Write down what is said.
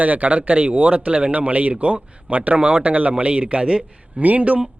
கடற்கரை ஓரத்தில் வேணால் மழை இருக்கும், மற்ற மாவட்டங்களில் மழை இருக்காது. மீண்டும்.